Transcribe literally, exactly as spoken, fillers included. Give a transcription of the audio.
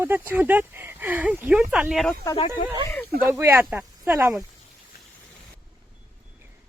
शोधत शोधत घेऊन चालली आहे रस्ता दाखवत. बघूया आता, चला मग.